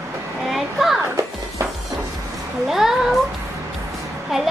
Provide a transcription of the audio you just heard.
And I call. Hello? Hello?